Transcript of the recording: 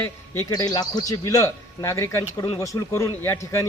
एकीकडे लाखोचे बिलं नागरिकांकडून वसूल करून या ठिकाणी.